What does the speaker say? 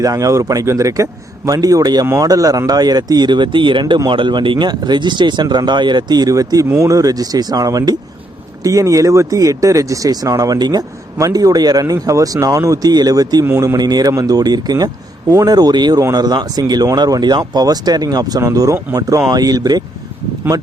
தாங்க விற்பனைக்கு வந்திருக்கு. வண்டியுடைய மாடலில் 2022 மாடல் வண்டிங்க. ரெஜிஸ்ட்ரேஷன் 2023 ரெஜிஸ்ட்ரேஷன் ஆன வண்டி. TN 78 registration ஆன வண்டிங்க. வண்டியுடைய ரன்னிங் ஹவர்ஸ் 473 மணி நேரம் வந்து ஓடி இருக்குங்க. ஓனர் ஒரே ஒரு ஓனர் தான், சிங்கிள் ஓனர் வண்டி தான். Power steering option வந்து வரும் மற்றும் ஆயில் பிரேக்.